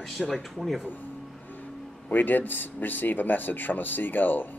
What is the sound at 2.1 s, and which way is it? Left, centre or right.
A man's voice, left.